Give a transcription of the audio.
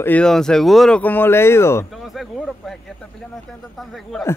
¿Y don Seguro cómo le ha ido? Todo seguro, pues aquí esta pilla no está tan segura.